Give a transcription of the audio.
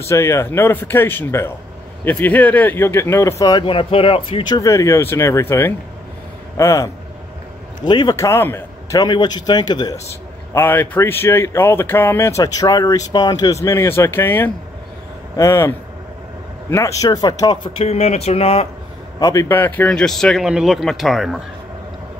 A notification bell. If you hit it, you'll get notified when I put out future videos and everything. Leave a comment. Tell me what you think of this. I appreciate all the comments. I try to respond to as many as I can. Not sure if I talk for 2 minutes or not. I'll be back here in just a second. Let me look at my timer.